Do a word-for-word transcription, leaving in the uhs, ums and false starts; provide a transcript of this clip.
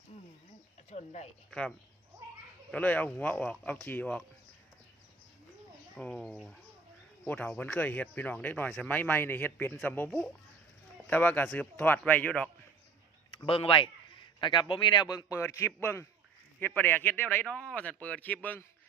อืมชนได้ ครับ ก็เลยเอาหัวออกเอาขี้ออก โอ้ผู้เฒ่าเพิ่นเคยเฮ็ดพี่น้องเด็กน้อยสมัยใหม่นี่เฮ็ดเป็นสมบ่บุแต่ว่าก็สืบทอดไว้อยู่ดอก เบิ่งไว้นะครับบ่มีแนวเบิ่งเปิดคลิปเบิ่งเฮ็ดปลาแดกเฮ็ดแนวไหนน้อว่าซั่นเปิดคลิปเบิ่ง